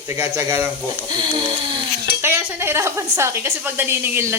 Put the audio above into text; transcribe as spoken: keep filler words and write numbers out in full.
Tiyaga-tiyaga lang po. Okay po. Kaya siya nahirapan sa akin kasi pag naniningil na.